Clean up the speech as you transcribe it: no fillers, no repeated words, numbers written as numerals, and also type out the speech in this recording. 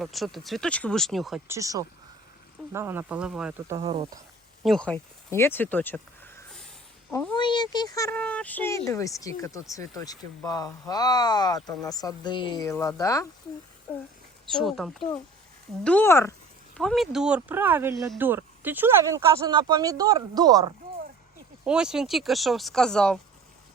От що ти, цвіточки будеш нюхати, чи що? Да, вона поливає тут огород. Нюхай, є цвіточок? Ой, який хороший. Дивись, скільки тут цвіточків багато насадила, да? Що там? Дор! Помідор, правильно, дор. Ти чула, він каже на помідор дор. Ось він тільки що сказав.